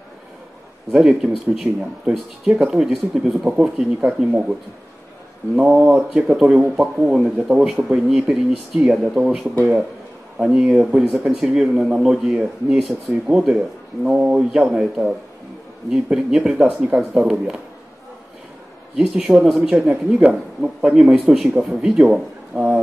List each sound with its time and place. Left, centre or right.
0.9 s speech: centre
5.8 s speech: right
18.9 s speech: centre